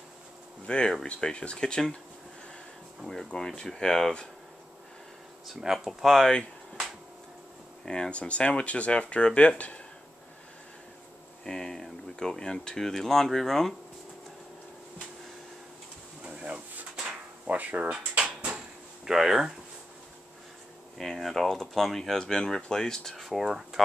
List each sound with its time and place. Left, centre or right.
0.7 s speech: centre
3.3 s speech: centre
5.5 s speech: centre
7.8 s speech: centre
11.4 s speech: centre
16.3 s drawer open or close: right
18.1 s drawer open or close: right
19.0 s speech: centre
21.0 s speech: centre